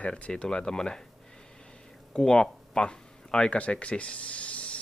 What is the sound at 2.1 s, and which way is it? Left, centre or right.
Speech, centre.